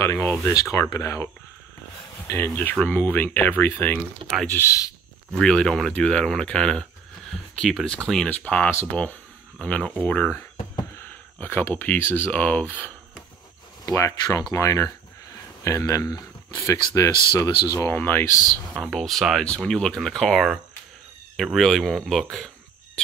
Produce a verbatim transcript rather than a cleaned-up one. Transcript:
Cutting all this carpet out and just removing everything. I just really don't wanna do that. I wanna kinda keep it as clean as possible. I'm gonna order a couple pieces of black trunk liner and then fix this so this is all nice on both sides. When you look in the car, it really won't look